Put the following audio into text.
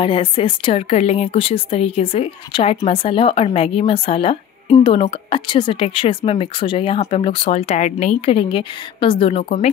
और ऐसे स्टर कर लेंगे कुछ इस तरीके से। चाट मसाला और मैगी मसाला, इन दोनों का अच्छे से टेक्सचर इसमें मिक्स हो जाए। यहाँ पे हम लोग सॉल्ट ऐड नहीं करेंगे, बस दोनों को मिक्स।